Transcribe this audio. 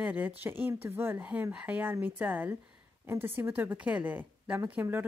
אומרת שאם תבוא להם חייל מצה"ל, הם תשים אותו בכלא. למה? כי הם לא